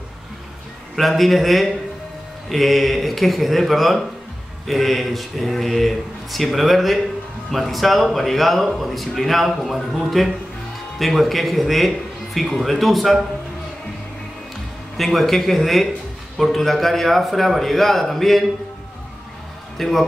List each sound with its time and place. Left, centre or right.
0.9 s speech: centre
15.0 s speech: centre
19.8 s speech: centre